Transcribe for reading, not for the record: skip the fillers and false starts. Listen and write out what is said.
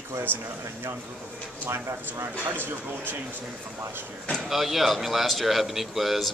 And a young group of linebackers around you. How does your role change maybe from last year? Yeah, I mean, last year I had Beniquez.